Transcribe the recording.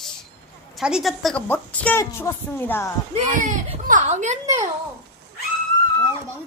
자리 잡다가 멋지게 죽었습니다. 네, 망했네요. 아, 망.